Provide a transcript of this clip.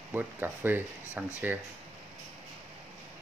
Bớt cà phê, xăng xe.